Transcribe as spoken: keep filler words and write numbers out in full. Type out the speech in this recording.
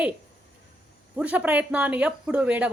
పురుష ప్రయత్నాన్ని ఎప్పుడూ వీడవ.